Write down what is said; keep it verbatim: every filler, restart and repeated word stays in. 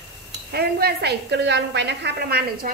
ให้เพื่อนๆใส่เกลือลงไปนะคะ ประมาณหนึ่งช้อน